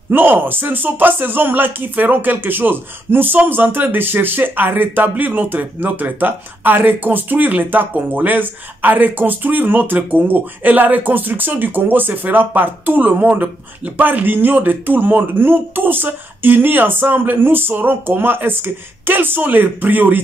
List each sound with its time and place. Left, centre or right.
0.1 s speech: right